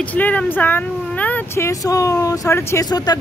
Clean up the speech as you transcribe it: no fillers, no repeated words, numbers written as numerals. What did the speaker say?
पिछले रमज़ान ना 600 650 तक।